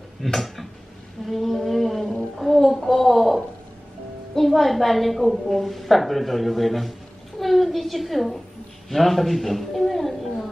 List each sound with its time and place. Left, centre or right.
0.2 s speech: centre
1.2 s a sound: centre
4.4 s a woman's voice: centre